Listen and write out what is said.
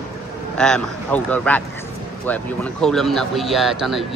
Holder rack, whatever you want to call them, that we done a